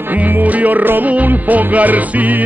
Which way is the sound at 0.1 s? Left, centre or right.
Right.